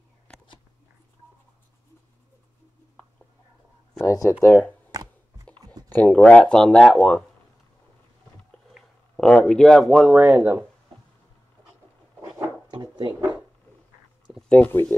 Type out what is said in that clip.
Nice hit there. Congrats on that one. All right, we do have one random. I think we do.